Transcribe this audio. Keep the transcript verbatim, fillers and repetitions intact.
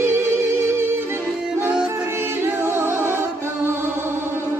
На крилята.